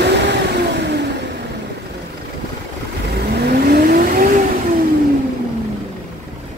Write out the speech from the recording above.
(no speech)